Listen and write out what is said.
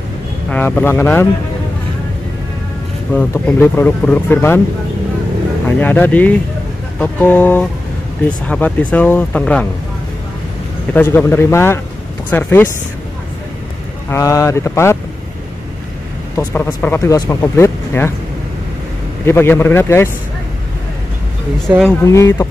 Berlangganan untuk membeli produk-produk Firman hanya ada di toko di Sahabat Diesel Tangerang. Kita juga menerima untuk servis di tempat. Untuk spare part juga semua komplit ya. Jadi bagi yang berminat guys, bisa hubungi toko.